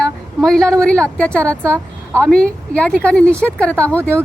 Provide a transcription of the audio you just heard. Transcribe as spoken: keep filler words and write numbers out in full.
महिलांवरील अत्याचाराचा आम्ही या ठिकाणी निषेध करत आहोत. देव.